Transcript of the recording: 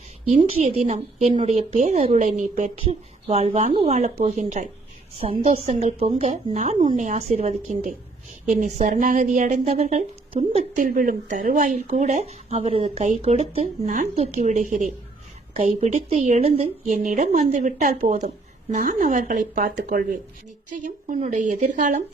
இன்றைய தினம் என்னுடைய பேரருளை நீ பெற்று வாழ்வாங்கு வாழப்போகின்றாய். சந்தோஷங்கள் பொங்க நான் உன்னை ஆசீர்வதிக்கின்றேன். என்னை சரணாகதி அடைந்தவர்கள் துன்பத்தில் விழும் தருவாயில் கூட அவரது கை கொடுத்து நான் தூக்கி விடுகிறேன். கைப்பிடித்து எழுந்து என்னிடம் வந்து விட்டால் போதும், நான் அவர்களை பார்த்துக் கொள்வேன். நிச்சயம் உன்னுடைய எதிர்காலம்.